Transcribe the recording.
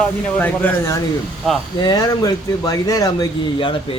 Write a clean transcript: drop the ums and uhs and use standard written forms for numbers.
പരിപ്പുവട ഞാനും നേരം വെളുത്ത് വൈകുന്നേരം ആകുമ്പോഴേക്ക് ഇയാളെ പേര്.